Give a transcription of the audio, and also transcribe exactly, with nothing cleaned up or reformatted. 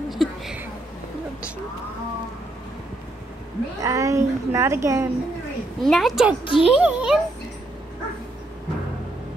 Okay. I, not again. Not again!